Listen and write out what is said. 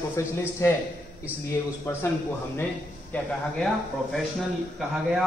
Professionalist है, इसलिए उस पर्सन को हमने क्या कहा गया, प्रोफेशनल कहा गया।